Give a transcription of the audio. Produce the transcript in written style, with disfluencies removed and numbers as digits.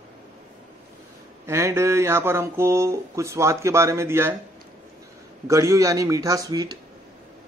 And यहाँ पर हमको कुछ स्वाद के बारे में दिया है। गड़ियो यानी मीठा, स्वीट।